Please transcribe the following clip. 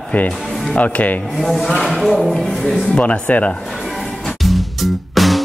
Ok. Buonasera.